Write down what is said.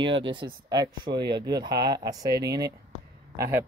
This is actually a good height. I sat in it. I have